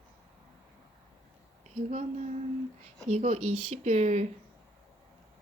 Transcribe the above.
이거 21.